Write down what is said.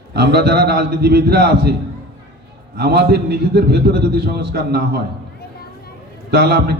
আমরা যারা রাজনীতিবিদরা আছি, আমাদের নিজেদের ভেতরে যদি সংস্কার না হয়, তাহলে আপনি